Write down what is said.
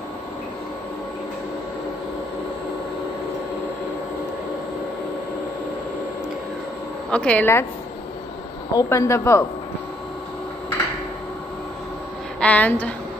Okay, let's open the valve. And